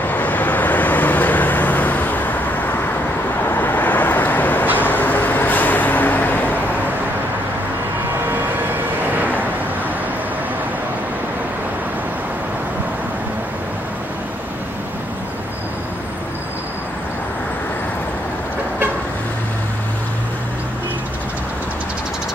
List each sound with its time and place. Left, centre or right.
0.1 s vehicle: left
9.1 s vehicle: right